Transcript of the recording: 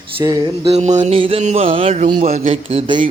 சேர்ந்து மனிதன் வாழும் வகைக்கு.